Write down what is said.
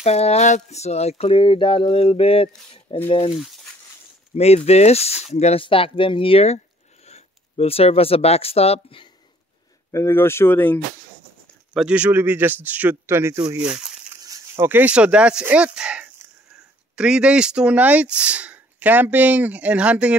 path, so I cleared that a little bit and then made this. I'm gonna stack them here. Will serve as a backstop when we go shooting. But usually we just shoot 22 here. Okay, so that's it. 3 days, 2 nights, camping and hunting.